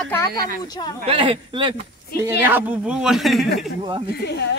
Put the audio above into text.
Caca mucha. Le deja bubú.